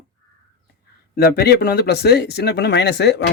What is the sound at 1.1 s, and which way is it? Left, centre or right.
Speech, left.